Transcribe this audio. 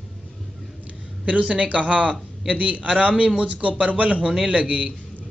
फिर उसने कहा, यदि अरामी मुझको प्रबल होने लगे।